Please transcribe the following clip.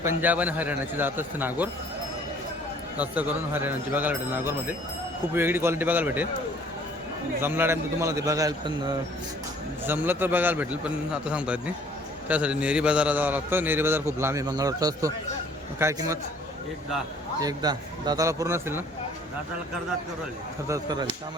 पंजाब आणि हरियाणाची जात असते नागोर. जास्त करून हरियाणाची बघायला भेटेल. नागोरमध्ये खूप वेगळी क्वालिटी बघायला भेटेल. जमला टाईम तर तुम्हाला ते बघायला पण जमलं तर बघायला भेटेल, पण आता सांगता येत नाही. त्यासाठी नेरी बाजारात जावं लागतं. नेरी बाजार खूप लांब आहे, मंगळवारचा असतो. काय किंमत? 1.10. एकदा. दाताला पूर्ण असेल ना? दाताला कर्जात करू. खर्चाच करायला.